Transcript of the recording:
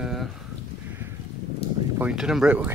Repointed and brickwork.